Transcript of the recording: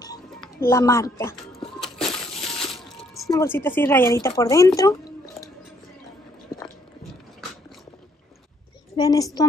La marca. Es una bolsita así rayadita por dentro. Vean esto.